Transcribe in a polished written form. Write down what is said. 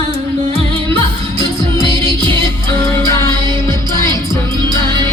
ไหมมาก็เธอไม่ได้คิดอะไรมาใกล้ทำไม